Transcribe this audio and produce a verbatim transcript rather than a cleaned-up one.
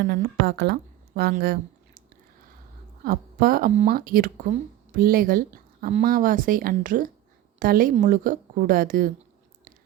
என்னென்னு பார்க்கலாம் வாங்க. அப்பா அம்மா இருக்கும் பிள்ளைகள் அமாவாசை அன்று தலை முழுகக்கூடாது.